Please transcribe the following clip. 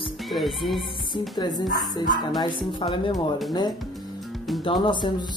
305, 306 canais, se não falha a memória, né? Então nós temos o